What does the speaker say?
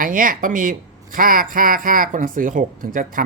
อันเนี้ยต้องมีค่าคนหนังสือ 6 ถึงจะทำ